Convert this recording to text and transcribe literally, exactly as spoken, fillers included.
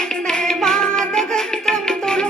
മാദകത്വം.